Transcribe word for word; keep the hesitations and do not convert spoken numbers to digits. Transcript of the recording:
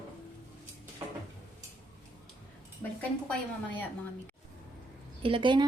Balikan ko kayo mamaya, mga mika. Ilagay na.